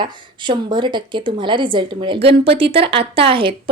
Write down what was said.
100% तुम्हाला रिझल्ट मिळेल. गणपती तर आता आहेत.